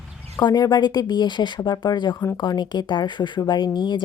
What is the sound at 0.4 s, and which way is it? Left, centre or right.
Speech, left.